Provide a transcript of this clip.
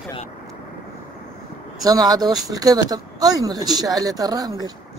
جەماعەت ئەوەش فلکەی بەتەم ئەی ملت شعلێتە ڕام گرت.